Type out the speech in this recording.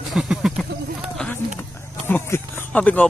Mungkin hampir.